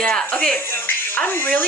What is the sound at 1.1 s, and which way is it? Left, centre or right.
Speech, left.